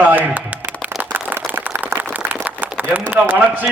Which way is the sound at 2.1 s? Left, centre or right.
Right.